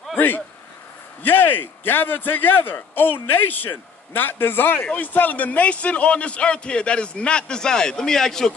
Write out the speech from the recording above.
Read. Yea, gather together, O nation not desired. So he's telling the nation on this earth here that is not desired. Let me ask you a